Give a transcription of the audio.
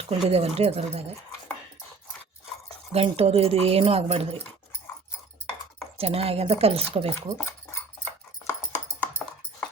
ಇಟ್ಕೊಂಡಿದ್ದೇವಲ್ಲ ರೀ, ಅದ್ರದಾಗ ಗಂಟು ಅದು ಇದು ಏನೂ ಆಗಬಾರ್ದು ರೀ. ಚೆನ್ನಾಗಿ ಅಂತ ಕಲಸ್ಕೋಬೇಕು.